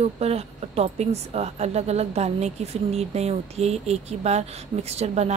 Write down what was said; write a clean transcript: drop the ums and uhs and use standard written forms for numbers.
ऊपर टॉपिंग्स अलग अलग डालने की फिर नीड नहीं होती है, ये एक ही बार मिक्सचर बना।